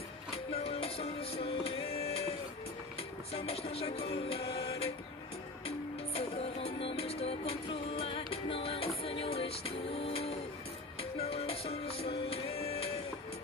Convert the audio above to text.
Não é um sonho, sou eu. Somos nós a colar. Socorro, não me estou a controlar. Não é um sonho, és tu. Não é um sonho, sou eu.